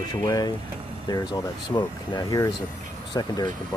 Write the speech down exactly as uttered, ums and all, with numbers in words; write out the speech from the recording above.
Push away, there's all that smoke. Now here is a secondary combustion.